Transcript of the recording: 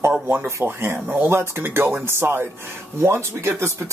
Our wonderful ham. And all that's going to go inside. Once we get this